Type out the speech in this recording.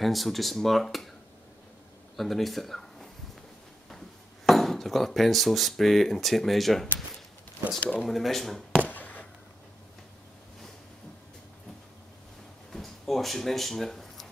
Pencil, just mark underneath it. So I've got a pencil, spray and tape measure. Let's get on with the measurement. Oh, I should mention that.